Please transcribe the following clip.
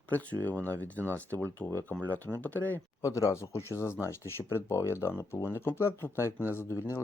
Працює вона від 12-вольтової акумуляторної батареї. Одразу хочу зазначити, що придбав я дану пилу некомплектну, так як мене задовольнила.